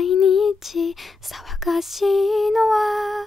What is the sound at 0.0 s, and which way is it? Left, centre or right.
Female singing, left.